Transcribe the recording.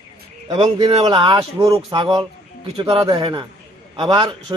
এবং দিনের বেলা হাঁস, মোরগ, ছাগল কিছু তারা দেখে না। আবার।